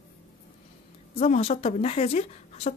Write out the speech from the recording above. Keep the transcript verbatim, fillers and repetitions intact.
زي ما هشطب الناحية دي هشطب.